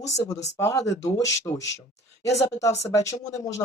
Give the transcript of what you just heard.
Водоспади, дощ тощо. Я запитав себе, чому не можна.